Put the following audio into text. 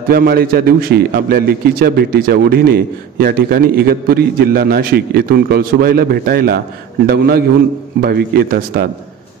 सातव्या माळेच्या दिवशी आपल्या लेकीच्या भेटीच्या ओढीने या ठिकाणी इगतपुरी, जिल्हा नाशिक येथून कळसुबाईला भेटायला डवना घेऊन भाविक येत असतात.